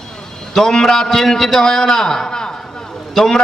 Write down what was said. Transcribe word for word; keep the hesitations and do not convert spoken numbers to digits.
তোমরা চিন্তিত হয় না, তোমরা।